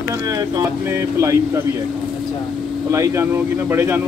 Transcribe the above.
उधर कांच में पलाई का भी है। अच्छा। पलाई जानवरों की ना, बड़े जानवर।